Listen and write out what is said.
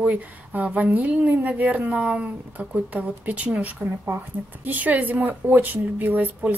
Ванильный, наверное, какой-то вот печенюшками пахнет. Еще я зимой очень любила использовать.